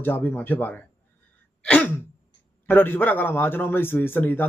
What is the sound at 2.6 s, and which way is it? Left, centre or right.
A man's voice, left.